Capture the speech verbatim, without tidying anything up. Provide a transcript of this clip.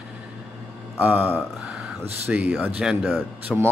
Uh, let's see, agenda tomorrow.